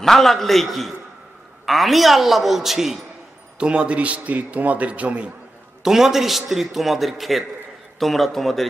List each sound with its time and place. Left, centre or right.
0.0 s a man's voice: centre
3.5 s a man's voice: centre
5.8 s a man's voice: centre